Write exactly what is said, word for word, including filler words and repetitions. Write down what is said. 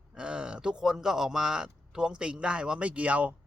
เออทุกคนก็ออกมาทวงติงได้ว่าไม่เกี่ยว